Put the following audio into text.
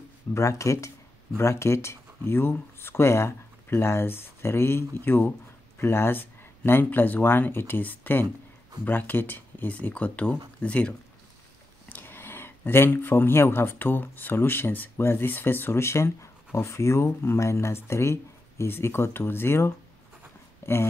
Bracket bracket u square plus 3u plus 9 plus 1, it is 10, bracket is equal to 0. Then from here we have two solutions, where this first solution of u minus 3 is equal to 0.